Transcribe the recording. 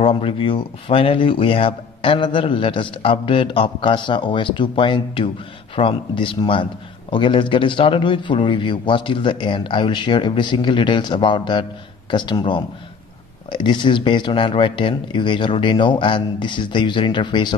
ROM review. Finally, we have another latest update of CasaOS 2.2 from this month. Okay, let's get started with full review. Watch till the end. I will share every single details about that custom ROM. This is based on Android 10, you guys already know, and this is the user interface.